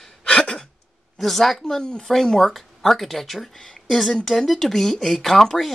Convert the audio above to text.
The Zachman Framework architecture is intended to be a comprehensive